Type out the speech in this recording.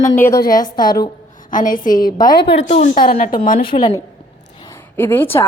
నన్ను ఏదో చేస్తారు అనేసి భయపెడుతూ ఉంటారు అన్నట్టు మనుషులని. ఇది.